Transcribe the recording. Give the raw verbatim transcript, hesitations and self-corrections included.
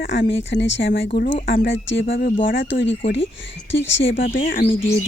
আমি এখানে সেমাইগুলো আমরা যেভাবে বড়া তৈরি করি ঠিক সেভাবে আমি দিয়ে।